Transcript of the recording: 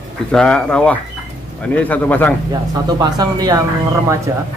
Cucak rawah. Ini satu pasang. Ya, satu pasang ini yang remaja.